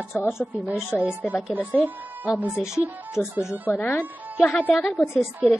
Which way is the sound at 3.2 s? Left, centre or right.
Left.